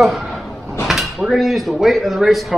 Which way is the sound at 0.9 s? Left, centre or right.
Centre.